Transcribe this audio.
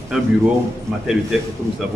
Un bureau en matière de tech que nous avons.